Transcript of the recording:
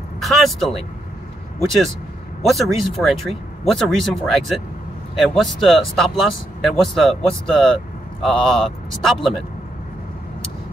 Constantly, which is, what's the reason for entry? What's the reason for exit? And what's the stop loss? And what's the stop limit?